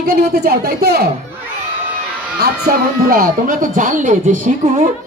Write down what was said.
বিজ্ঞানী হতে চাও, তাই তো? আচ্ছা বন্ধুরা, তোমরা তো জানলে যে শিকু।